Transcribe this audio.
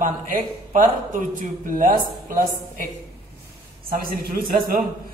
8X per 17 plus X. Sampai sini dulu jelas belum?